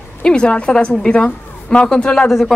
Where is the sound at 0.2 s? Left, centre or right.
Centre.